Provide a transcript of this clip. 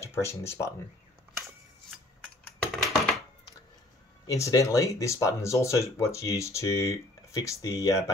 To pressing this button. Incidentally, this button is also what's used to fix the